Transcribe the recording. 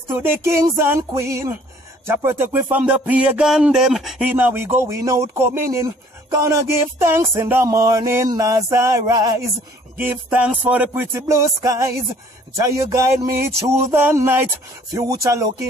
To the kings and queen. Jah protect we from the pagan them. In we going out, coming in. Gonna give thanks in the morning as I rise. Give thanks for the pretty blue skies. Jah, you guide me through the night. Future looking.